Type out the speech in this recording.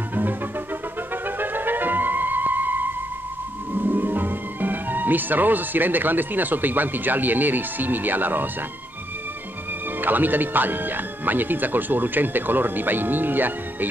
Miss Rose si rende clandestina sotto i guanti gialli e neri simili alla rosa. Calamita di paglia, magnetizza col suo lucente color di vainiglia e il